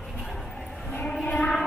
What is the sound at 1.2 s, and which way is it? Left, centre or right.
Music, left.